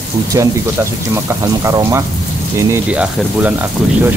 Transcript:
Hujan di kota suci Mekah Al-Mukarramah ini di akhir bulan Agustus.